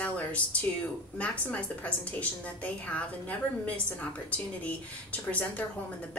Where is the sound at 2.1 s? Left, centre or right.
Centre.